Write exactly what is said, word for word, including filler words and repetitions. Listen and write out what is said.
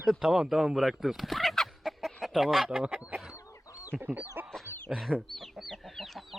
Tamam tamam bıraktım. Tamam tamam.